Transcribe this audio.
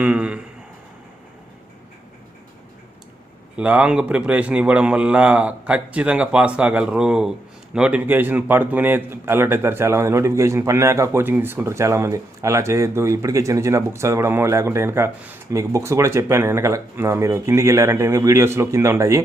Long preparation ఇవ్వడం వల్ల ఖచ్చితంగా పాస్ కాగలరు. నోటిఫికేషన్ పడుతూనే అలర్ట్ అవుతారు చాలామంది. నోటిఫికేషన్ పడినాక కోచింగ్ తీసుకుంటారు చాలామంది. అలా చేయొద్దు. ఇప్పటికే చిన్న చిన్న బుక్స్ చదవడమో లేకుంటే వెనక మీకు బుక్స్ కూడా చెప్పాను వెనకాల, మీరు కిందికి వెళ్ళారంటే వెనక వీడియోస్లో కింద ఉన్నాయి.